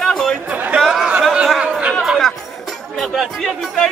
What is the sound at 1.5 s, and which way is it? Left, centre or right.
Chatter, centre.